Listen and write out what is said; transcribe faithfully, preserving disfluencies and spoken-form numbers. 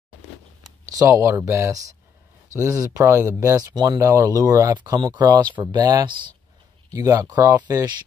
Saltwater bass. So this is probably the best one dollar lure I've come across for bass. You got crawfish.